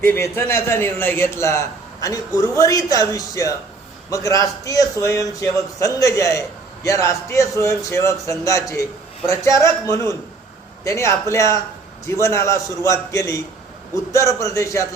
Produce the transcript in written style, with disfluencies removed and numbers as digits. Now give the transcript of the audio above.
ते वेचण्याचा निर्णय घेतला आणि उर्वरित आयुष्य मग राष्ट्रीय स्वयंसेवक संघ जे आहे, या राष्ट्रीय स्वयंसेवक संघाचे प्रचारक म्हणून त्यांनी आपल्या जीवनाला सुरुवात केली. उत्तर प्रदेशातला.